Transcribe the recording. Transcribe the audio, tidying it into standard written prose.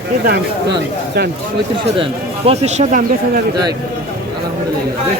কি দাম? 3500 দেন। 2500 দাম বেচা যাবে। যাই, আলহামদুলিল্লাহ।